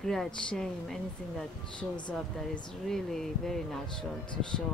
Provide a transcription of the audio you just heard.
Regret, shame, anything that shows up that is really very natural to show.